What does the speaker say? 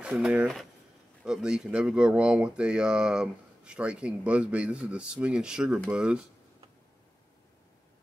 In there. Up there, you can never go wrong with a Strike King Buzzbait. This is the Swinging Sugar Buzz.